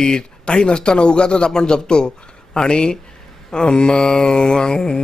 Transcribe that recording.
काही नसताना उगाचच आपण जपतो आणि.